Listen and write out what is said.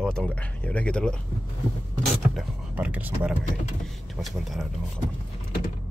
Atau enggak. Ya udah gitu dulu. Udah parkir sembarang aja. Cuma sementara doang kamu.